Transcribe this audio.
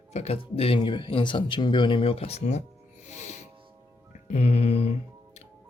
Fakat dediğim gibi insan için bir önemi yok aslında.